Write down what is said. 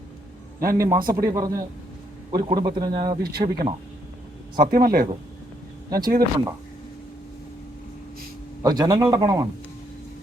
ഞാൻ ഇനി മാസപ്പടി പറഞ്ഞ് ഒരു കുടുംബത്തിനെ ഞാൻ അധിക്ഷേപിക്കണോ? സത്യമല്ലേ അത്? ഞാൻ ചെയ്തിട്ടുണ്ടോ? അത് ജനങ്ങളുടെ പണമാണ്.